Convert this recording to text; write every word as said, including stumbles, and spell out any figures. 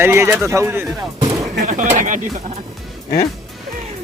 હજાર તો થવું જોઈએ. હે.